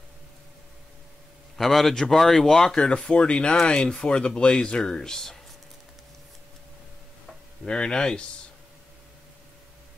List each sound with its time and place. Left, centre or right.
1.6 s speech: centre
7.6 s speech: centre